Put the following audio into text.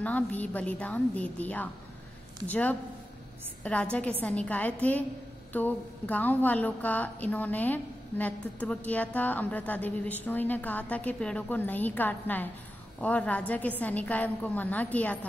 भी बलिदान दे दिया। जब राजा के सैनिक आए थे तो गांव वालों का इन्होंने नेतृत्व किया था। अमृता देवी विश्नोई ने कहा था कि पेड़ों को नहीं काटना है और राजा के सैनिक आए, उनको मना किया था।